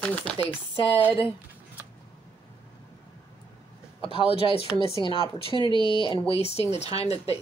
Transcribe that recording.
Things that they've said. Apologize for missing an opportunity and wasting the time that